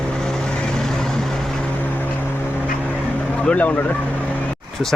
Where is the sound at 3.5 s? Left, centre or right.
Centre.